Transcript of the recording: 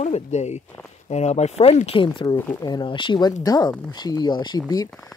Tournament day, and my friend came through, and she went dumb. She beat.